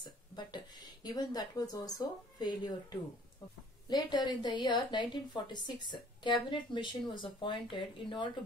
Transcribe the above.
But even that was also failure too. Later in the year 1946, Cabinet Mission was appointed in order to